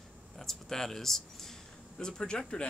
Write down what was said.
That's what that is. There's a projector